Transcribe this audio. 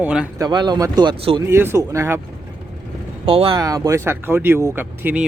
นะ แต่ว่าเรามาตรวจศูนย์อีซูซุนะครับ เพราะว่าบริษัทเขาดิวกับที่นี่